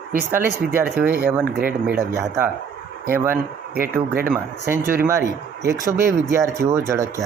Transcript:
45 વિદ્યાર્થીઓએ A1 grade મેળવ્યા હતા. A1, A2 ગ્રેડમાં સેન્ચુરી મારી 102 વિદ્યાર્થીઓ ઝળક્યા.